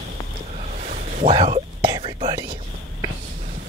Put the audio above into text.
Well, everybody.